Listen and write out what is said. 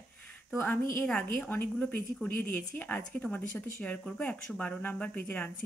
তো আমি এর আগে অনেকগুলো পেজই করিয়ে দিয়েছি, আজকে তোমাদের সাথে শেয়ার করব 112 নাম্বার পেজের আনসিন।